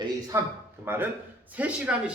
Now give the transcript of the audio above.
A3. 그 말은 3시간이.